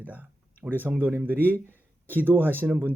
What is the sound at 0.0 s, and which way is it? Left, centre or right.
Speech, right.